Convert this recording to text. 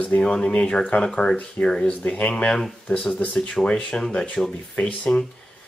The only major arcana card here is the Hangman. This is the situation that you'll be facing.